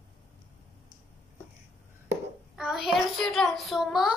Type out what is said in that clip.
Now here's your transformer.